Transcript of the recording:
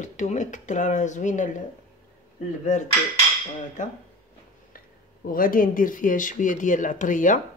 الثومه يكثرها راه زوينة للبرد هذا. وغادي ندير فيها شوية ديال العطريه.